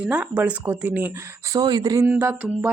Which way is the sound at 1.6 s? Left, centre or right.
Right.